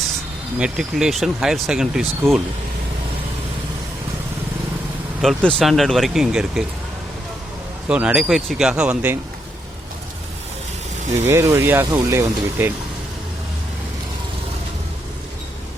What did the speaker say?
Matriculation higher secondary school 12th standard வரைக்கும் இங்கே இருக்குது. ஸோ நடைப்பயிற்சிக்காக வந்தேன். இது வேறு வழியாக உள்ளே வந்து விட்டேன்.